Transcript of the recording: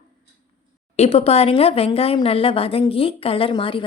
இப்போ பாருங்கள், வெங்காயம் நல்லா வதங்கி கலர் மாறி.